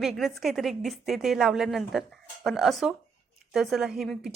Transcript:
वेगळंच काहीतरी एक दिसते ते लावल्यानंतर, पण असो. तर चला, हे मी.